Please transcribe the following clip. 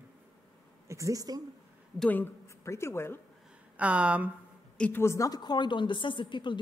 existing, doing pretty well. It was not a corridor in the sense that people